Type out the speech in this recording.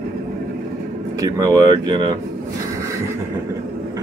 Keep my leg, you know.